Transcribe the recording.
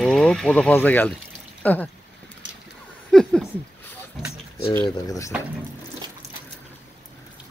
Hop, o da fazla geldi. Evet arkadaşlar.